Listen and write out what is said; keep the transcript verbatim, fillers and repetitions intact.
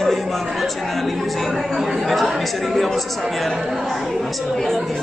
Yung mga kotse na limousine, may, may sarili akong sasakyan. Ah, sabi ko, hindi.